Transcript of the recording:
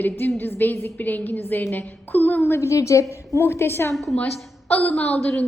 Böyle dümdüz basic bir rengin üzerine kullanılabilir cep, muhteşem kumaş. Alın aldırın.